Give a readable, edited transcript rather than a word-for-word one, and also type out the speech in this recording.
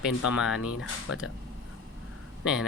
เป็นประมาณนี้นะครับ ก็จะ เนี่ย